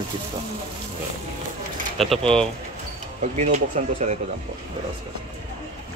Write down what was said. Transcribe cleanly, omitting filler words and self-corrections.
Ito. Ito po. Pag binubuksan to sir, ito lang po. Bukas.